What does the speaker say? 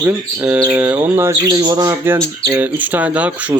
Bugün onun haricinde yuvadan atlayan 3 tane daha kuşumuz.